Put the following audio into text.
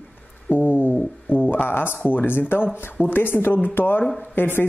as cores. Então, o texto introdutório, ele fez